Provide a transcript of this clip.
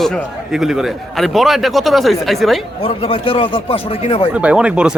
এগুলি করে। আরে বড় একটা কত বেচা আইছে ভাই? বড়টা ভাই 13,500 টাকা কিনা ভাই। ওরে ভাই, অনেক বড়।